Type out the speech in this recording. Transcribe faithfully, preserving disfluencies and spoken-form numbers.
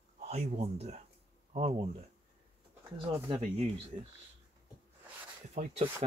I wonder, I wonder, because I've never used this, if I took that.